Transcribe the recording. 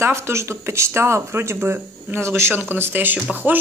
Тоже тут почитала, вроде бы на сгущенку настоящую похоже.